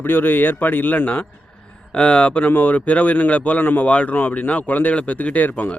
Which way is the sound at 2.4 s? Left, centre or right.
Left.